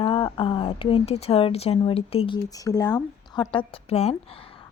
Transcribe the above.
23 জানুয়ারিতে গিয়েছিলাম, হঠাৎ প্ল্যান।